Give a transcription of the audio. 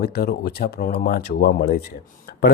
વાવેતર ઓછા પ્રમાણમાં જોવા મળે છે.